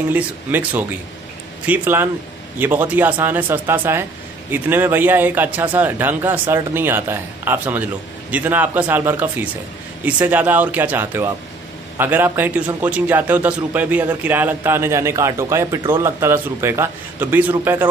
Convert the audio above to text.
English mix होगी। फी plan ये बहुत ही आसान है, सस्ता सा है। इतने में भैया एक अच्छा सा ढंग का शर्ट नहीं आता है, आप समझ लो, जितना आपका साल भर का फीस है। इससे ज़्यादा और क्या चाहते हो आप? अगर आप कहीं ट्यूशन कोचिंग जाते हो, 10 रुपये भी अगर किराया लगता है आने जाने का ऑटो का, या पेट्रोल लगता 10 रुपये का, तो 20 रुपये का।